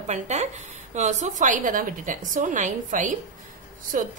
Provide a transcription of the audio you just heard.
பண்ணிட்டேன்? ஸோ 5 தான் விட்டுட்டேன். So 9 5. So.